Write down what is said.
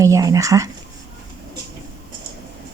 ใหญ่ๆนะคะ